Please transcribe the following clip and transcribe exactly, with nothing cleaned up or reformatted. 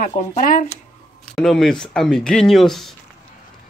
A comprar. Bueno, mis amiguiños.